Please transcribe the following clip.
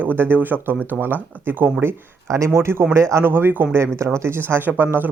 उद्या देऊ शकतो मी तुम्हाला ती कोंबडी. आणि मोठी कोंबडी आहे, अनुभवी कोंबडी आहे मित्रांनो, तिची 650.